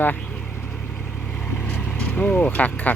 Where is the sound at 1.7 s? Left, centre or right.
Centre.